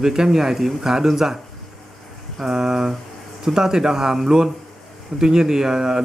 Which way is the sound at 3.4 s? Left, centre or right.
Right.